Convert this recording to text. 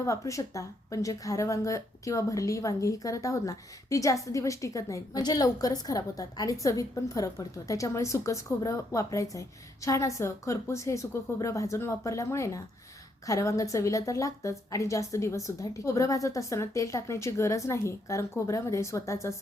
वापरू शकता, पण जे खारं वांगं किंवा भरली वांगी ही करत आहोत ना, ती जास्त दिवस टिकत नाहीत, म्हणजे लवकरच खराब होतात आणि चवीत पण फरक पडतो. त्याच्यामुळे सुकंच खोबरं वापरायचं आहे. छान असं खरपूस हे सुकं खोबरं भाजून वापरल्यामुळे ना खारं वांगं चवीला तर लागतंच आणि जास्त दिवससुद्धा टिकतं. खोबरं भाजत असताना तेल टाकण्याची गरज नाही, कारण खोबऱ्यामध्ये स्वतःच.